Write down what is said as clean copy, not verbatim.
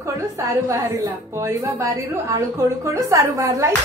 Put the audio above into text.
ଖୋଳୁ ସାରୁ ବାହାରିଲା, ପରିବା ବାରିରୁ ଆଳୁ ଖୋଳୁ ଖୋଳୁ ସାରୁ ବାହାରିଲା।